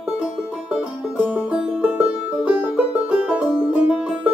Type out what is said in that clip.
(no speech)